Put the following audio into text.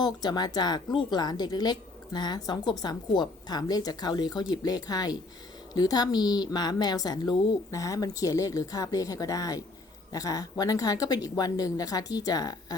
คจะมาจากลูกหลานเด็กเล็กๆนะคะ2 ขวบ 3 ขวบถามเลขจากเขาหรือเขาหยิบเลขให้ หรือถ้ามีหมาแมวแสนรู้นะคะมันเขียนเลขหรือคาบเลขให้ก็ได้ นะคะ วันอังคารก็เป็นอีกวันหนึ่งนะคะที่จะ